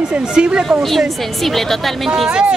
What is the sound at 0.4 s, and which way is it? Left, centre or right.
Speech, right.